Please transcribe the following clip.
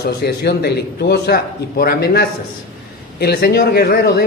Asociación delictuosa y por amenazas. El señor Guerrero debe